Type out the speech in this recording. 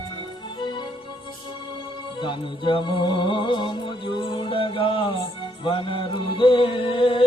ధనుజమోము జూడగా వనరుదే.